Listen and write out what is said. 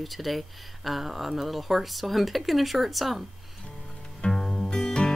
Today. I'm a little hoarse, so I'm picking a short song.